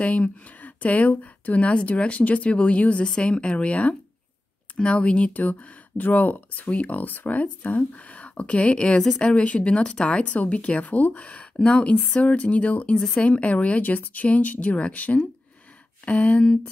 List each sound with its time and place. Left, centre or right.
0.0 s speech: left
12.9 s speech: centre
13.2 s speech: left